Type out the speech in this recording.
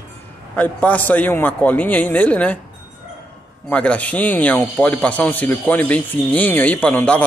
Aí passa aí uma colinha aí nele, né? Uma graxinha, pode passar um silicone bem fininho aí para não dar